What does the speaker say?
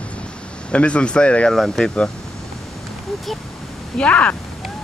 I missed some sight. I got it on tape though. Yeah.